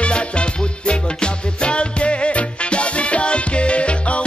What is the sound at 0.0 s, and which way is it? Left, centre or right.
Music, left.